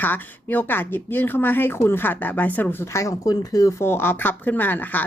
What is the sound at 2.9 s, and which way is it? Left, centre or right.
Speech, left.